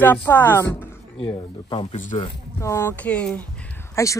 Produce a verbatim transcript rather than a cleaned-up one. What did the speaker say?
The pump. This, yeah, the pump is there. Okay. I should.